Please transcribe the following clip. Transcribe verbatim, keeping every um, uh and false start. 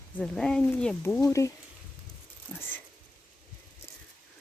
Зелені є, бурі. Ось.